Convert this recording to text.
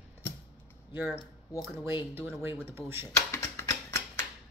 You're walking away, doing away with the bullshit.